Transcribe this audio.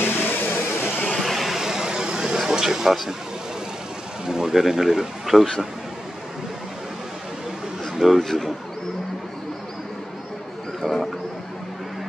Just watch it passing, and then we'll get in a little closer. There's loads of them. Look at that.